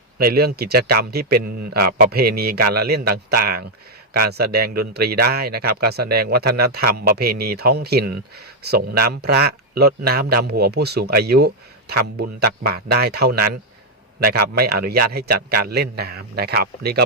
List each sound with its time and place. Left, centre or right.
0.2 s a man's voice: right